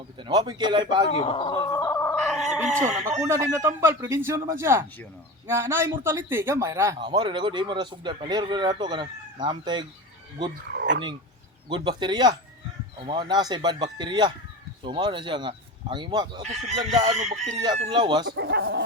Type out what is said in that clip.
Bitaw na. Wa pud kay lahi paagi bakuna siya. Prevention, ang bakuna di natambal, prevention naman siya. Prevention, oh. Nga naay mortality gamay ra. Ah, mao rin ako di mo ra sugdan palero ra nato kanang naamtay good kuning good bacteria. O mao na say bad bacteria. So mao na siya nga ang imo ato sudlan daan og bakterya atong lawas.